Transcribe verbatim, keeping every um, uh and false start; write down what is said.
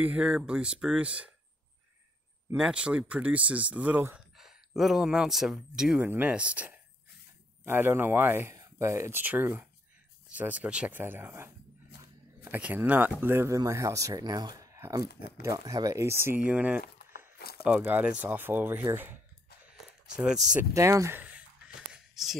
Here, blue spruce naturally produces little, little amounts of dew and mist. I don't know why, but it's true. So let's go check that out. I cannot live in my house right now. I don't have an A C unit. Oh God, it's awful over here. So let's sit down. See.